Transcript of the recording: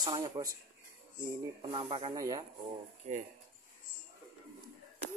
Suasananya, bos. Ini penampakannya ya. Oke.